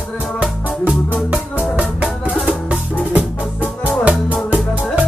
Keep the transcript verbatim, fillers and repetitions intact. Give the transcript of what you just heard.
Entregaba, disfrutó y no será nada. Llegamos a un acuerdo, déjate.